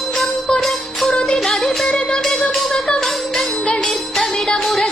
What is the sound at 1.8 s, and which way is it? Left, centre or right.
Music, centre.